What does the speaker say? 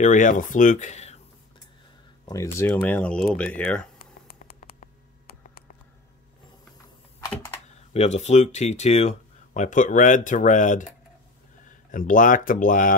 Here we have a Fluke. Let me zoom in a little bit here. We have the Fluke T2. I put red to red and black to black.